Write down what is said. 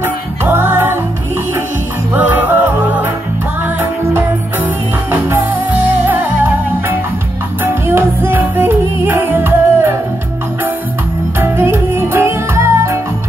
One people, one destiny. Music the healer, the healer.